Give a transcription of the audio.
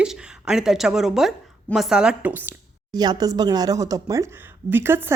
आणि त्याच्याबरोबर मसाला टोस्ट. यातच बघणार आहोत आपण विकत.